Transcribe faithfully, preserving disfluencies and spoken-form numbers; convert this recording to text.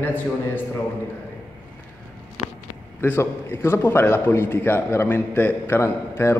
In azione straordinaria. Adesso, che cosa può fare la politica veramente per, per